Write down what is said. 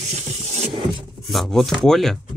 Да, вот поле.